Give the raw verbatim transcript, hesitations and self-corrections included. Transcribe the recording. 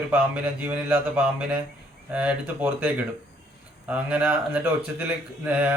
ഒരു പാമ്പിനെ, ജീവനില്ലാത്ത പാമ്പിനെ എടുത്ത് പുറത്തേക്കിടും. അങ്ങനെ എന്നിട്ട് ഒച്ചത്തിൽ.